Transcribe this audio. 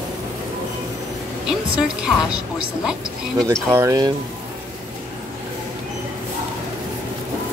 Insert cash or select payment type. Put the card in.